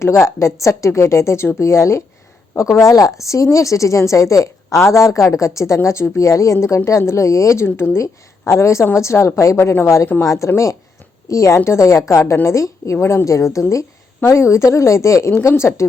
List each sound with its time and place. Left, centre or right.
0.0 s a woman's voice: left
2.6 s a woman's voice: left
9.6 s a woman's voice: left
12.2 s a woman's voice: left
14.2 s a woman's voice: left
15.3 s a woman's voice: left